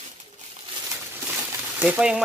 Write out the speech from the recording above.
Siapa yang